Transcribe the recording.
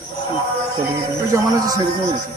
ওই যেমন আছে সেরকমই আছে।